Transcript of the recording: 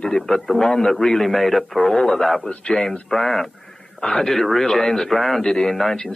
Did it, but the one that really made up for all of that was James Brown. I didn't realize James Brown did it in 19.